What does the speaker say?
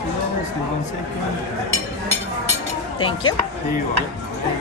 Yes, 1 second. Thank you. Here you are.